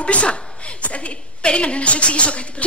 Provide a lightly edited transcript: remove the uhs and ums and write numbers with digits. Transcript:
Στάθη, περίμενε να σου εξηγήσω κάτι πρώτα.